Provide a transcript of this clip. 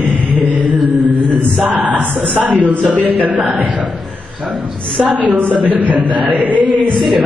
Sa di non saper cantare. Sa di non saper cantare e se ne